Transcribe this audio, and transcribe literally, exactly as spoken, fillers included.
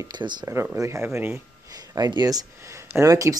Because I don't really have any ideas. I know I keep